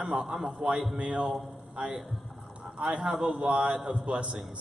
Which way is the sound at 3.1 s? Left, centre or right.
Centre.